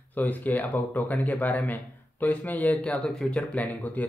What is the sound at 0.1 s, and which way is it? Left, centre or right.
Speech, left.